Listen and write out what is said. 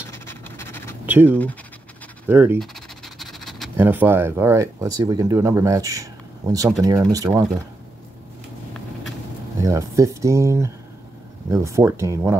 2, 30, and a 5. All right, let's see if we can do a number match. Win something here on Mr. Wonka. I got a 15. We have a 14. One